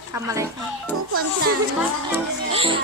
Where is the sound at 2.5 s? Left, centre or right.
Centre.